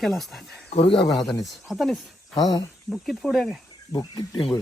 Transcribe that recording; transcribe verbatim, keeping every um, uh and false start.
केला असता. करू की आपण हातानेच. हातानेच. हा. बुक्कीत फोडूया काय? बुक्कीत टेंगुळ.